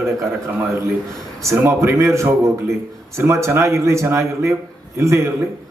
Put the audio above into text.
ಕಾರ್ಯಕ್ರಮ ಇರಲಿ, cinema premier ಶೋಗೆ ಹೋಗಲಿ, ಸಿನಿಮಾ ಚೆನ್ನಾಗಿರಲಿ, ಚೆನ್ನಾಗಿರಲಿ, ಇಲ್ಲದೇ ಇರಲಿ.